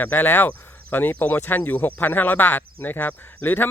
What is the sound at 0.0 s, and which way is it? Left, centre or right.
Speech, left.